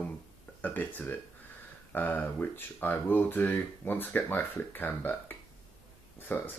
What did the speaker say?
A bit of it, which I will do once I get my flip cam back. So that's